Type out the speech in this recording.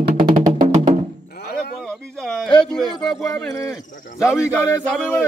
Etule kɔkɔ mini. Zawi kale sabe.